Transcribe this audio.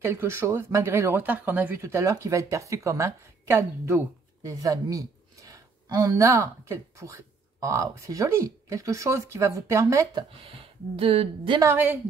Quelque chose, malgré le retard qu'on a vu tout à l'heure, qui va être perçu comme un cadeau, les amis. On a, c'est joli, quelque chose qui va vous permettre de démarrer.